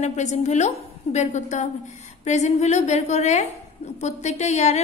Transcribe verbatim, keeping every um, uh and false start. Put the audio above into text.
Present value বের করতে হবে। প্রেজেন্ট ভ্যালু বের করে প্রত্যেকটা ইয়ারে।